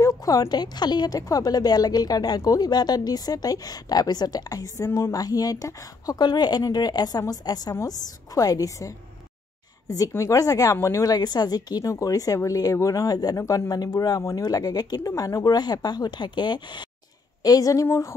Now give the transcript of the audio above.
খুৱাওঁতে খালী হাতে খুৱাবলৈ বেয়া লাগিল কাৰণে আকৌ কিবা এটা দিছে তাই। তাৰপিছতে আহিছে মোৰ মাহী আইতা, সকলোৰে এনেদৰে এচামুচ এচামুচ খুৱাই দিছে। জিকমিকৰ চাগে আমনিও লাগিছে আজি কিনো কৰিছে বুলি, এইবোৰ নহয় জানো কণমানিবোৰৰ আমনিও লাগেগৈ, কিন্তু মানুহবোৰৰ হেঁপাহো থাকে। এইজনী মোৰ।